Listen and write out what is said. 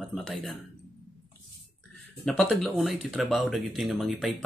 Matmataydan. Napateg la unay ti trabaho dagitoy nga mangipaypay.